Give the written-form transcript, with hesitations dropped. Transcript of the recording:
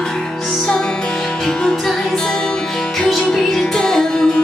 So hypnotizing, could you be the devil?